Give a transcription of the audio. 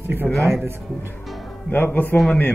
Ich finde beides gut. Ja, was wollen wir nehmen?